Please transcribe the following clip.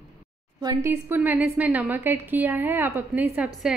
1 teaspoon मैंने इसमें नमक ऐड किया है, आप अपने हिसाब से।